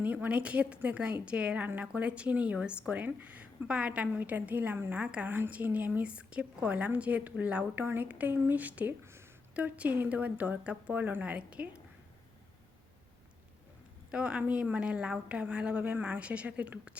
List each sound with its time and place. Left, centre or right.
0.0 s a woman's voice: right
9.6 s a woman's voice: centre
14.1 s a woman's voice: centre